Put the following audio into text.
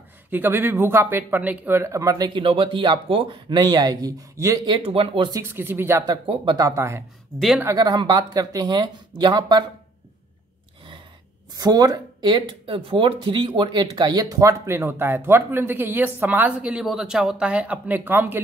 कि कभी भी भूखा पेट मरने की नौबत ही आपको नहीं आएगी। ये 8, 1 और 6 किसी भी जातक को बताता है। Then अगर हम बात करते हैं यहाँ पर 4, 8, 4, 3 और 8 का, ये थॉट प्लेन होता है। थॉट प्लेन देखिए ये समाज के लिए बहुत अच्छा होता है, अपने काम के